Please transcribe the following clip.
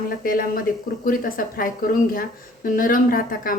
चांगला तेलामध्ये कुरकुरीत असा फ्राय करून घ्या, नरम राहता कामा.